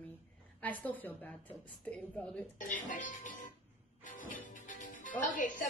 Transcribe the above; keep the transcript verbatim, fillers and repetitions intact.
Me. I still feel bad till this day about it. Okay, so.